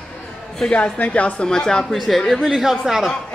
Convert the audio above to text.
So guys, thank y'all so much. I appreciate it. It really helps out.